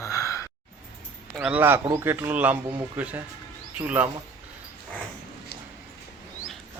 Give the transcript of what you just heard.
આ લાકડું કેટલું લાંબુ મૂક્યું છે ચૂલામાં.